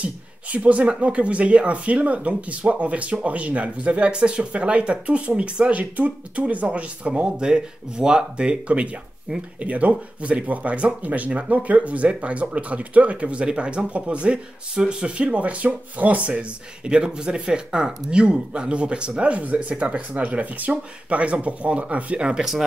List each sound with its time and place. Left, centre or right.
0.0 s speech: right
22.4 s speech: centre